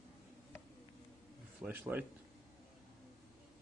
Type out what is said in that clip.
Flashlight.